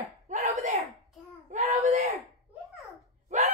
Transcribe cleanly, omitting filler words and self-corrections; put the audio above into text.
Run over there. Run over there. Run.